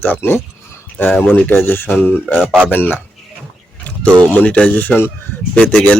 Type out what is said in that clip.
আপনি মনিটাইজেশন পাবেন না। তো মনিটাইজেশন পেতে গেলে।